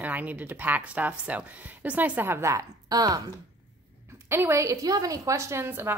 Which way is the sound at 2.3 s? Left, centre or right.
Right.